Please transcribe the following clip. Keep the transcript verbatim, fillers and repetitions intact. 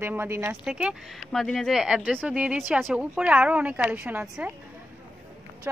মদিনাস থেকে। মদিনাজের অ্যাড্রেসও দিয়ে দিচ্ছি। আচ্ছা, উপরে আরও অনেক কালেকশন আছে।